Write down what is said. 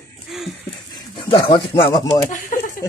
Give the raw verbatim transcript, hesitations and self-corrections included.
Tawa si mama mo eh.